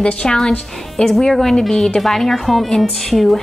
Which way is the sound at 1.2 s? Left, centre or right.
Centre.